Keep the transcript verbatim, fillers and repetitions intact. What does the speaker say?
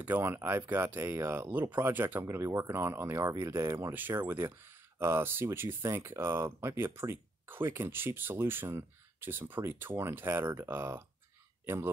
Going. I've got a uh, little project I'm gonna be working on on the R V today. I wanted to share it with you, uh, see what you think. Uh, might be a pretty quick and cheap solution to some pretty torn and tattered uh, emblem.